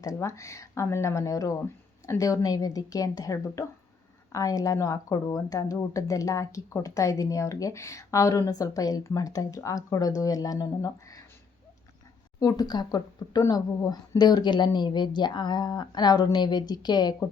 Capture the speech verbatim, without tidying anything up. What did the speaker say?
ಅಲ್ವಾ. ಆಮೇಲೆ ನಮ್ಮ ಮನೆಯವರು ದೇವ್ರ ನೈವೇದ್ಯಕ್ಕೆ ಅಂತ ಹೇಳಿಬಿಟ್ಟು ಆ ಎಲ್ಲನೂ ಹಾಕ್ಕೊಡು ಅಂತ ಅಂದರು. ಊಟದ್ದೆಲ್ಲ ಹಾಕಿ ಕೊಡ್ತಾಯಿದ್ದೀನಿ ಅವ್ರಿಗೆ. ಅವರೂ ಸ್ವಲ್ಪ ಎಲ್ಪ್ ಮಾಡ್ತಾಯಿದ್ರು ಹಾಕ್ಕೊಡೋದು ಎಲ್ಲನೂ. ಊಟಕ್ಕೆ ಹಾಕ್ಕೊಟ್ಬಿಟ್ಟು ನಾವು ದೇವ್ರಿಗೆಲ್ಲ ನೈವೇದ್ಯ, ಅವ್ರಿಗೆ ನೈವೇದ್ಯಕ್ಕೆ.